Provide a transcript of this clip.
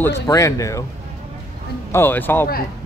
Looks brand new. Oh, it's all